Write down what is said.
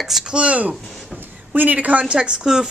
Clue. We need a context clue.